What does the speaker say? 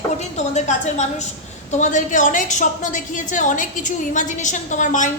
কঠিন। তোমাদের কাছের মানুষ তোমাদেরকে অনেক স্বপ্ন দেখিয়েছে, অনেক কিছু ইমাজিনেশন তোমার মাইন্ড।